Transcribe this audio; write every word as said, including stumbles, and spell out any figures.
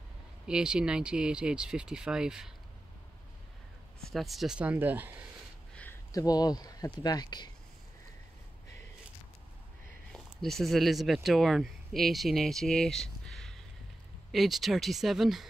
eighteen ninety-eight, age fifty-five. So that's just on the, the wall at the back. This is Elizabeth Doran, eighteen eighty-eight, age thirty-seven.